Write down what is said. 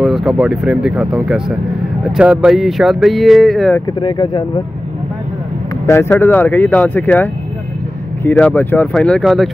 उसका body frame दिखाता हूँ कैसा है। अच्छा भाई शाद भाई, ये कितने का जानवर? 65,000 का। ये दांत से क्या है? खीरा बच्चा। और फाइनल कहाँ तक?